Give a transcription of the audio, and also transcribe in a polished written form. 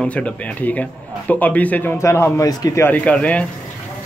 से डब्बे हैं, ठीक है। तो अभी से जो है हम इसकी तैयारी कर रहे हैं।